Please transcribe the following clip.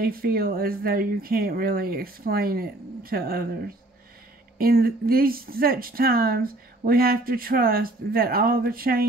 Feel as though you can't really explain it to others. In these such times, we have to trust that all the change.